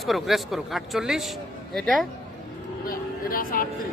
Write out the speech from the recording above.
করুক, রেস্ট করুক। 48। এটা? এটা আছে 38।